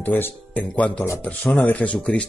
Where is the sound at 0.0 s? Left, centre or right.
Left.